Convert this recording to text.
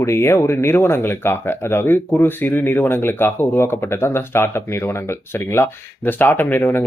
ஒரு நிறுவனங்களுக்காக, அதாவது குறு சிறு நிறுவனங்களுக்காக உருவாக்கப்பட்டது அந்த ஸ்டார்ட் அப் நிறுவனங்கள். சரிங்களா? இந்த ஸ்டார்ட் அப் நிறுவனங்கள்.